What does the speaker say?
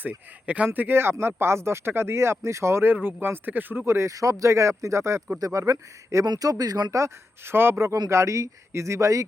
এখান থেকে আপনার 5-10 টাকা দিয়ে আপনি শহরের রূপগঞ্জ থেকে শুরু করে সব জায়গায় আপনি যাতায়াত করতে পারবেন এবং 24 ঘন্টা সব রকম গাড়ি, ইজি বাইক।